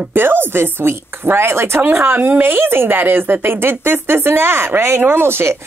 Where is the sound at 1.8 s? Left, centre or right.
Right.